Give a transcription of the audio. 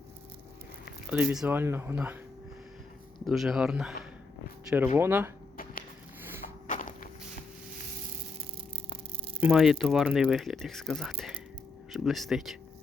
Але візуально вона дуже гарна. Червона. Має товарний вигляд, як сказати. Аж блистить.